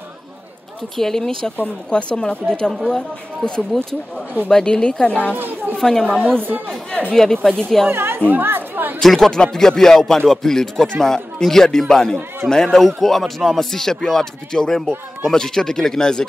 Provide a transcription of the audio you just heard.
Tukielimisha kwa somo la kujitambua, kuthubutu, kubadilika na kufanya maamuzi juu ya vipaji vyao. Tulikuwa tunapiga pia upande wa pili, tulikuwa tunaingia dimbani, tunaenda huko ama tunahamasisha pia watu kupitia urembo kwamba chochote kile kinawezekana.